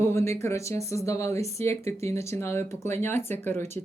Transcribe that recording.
Вони, коротше, создавали секти і починали поклонятися, коротше.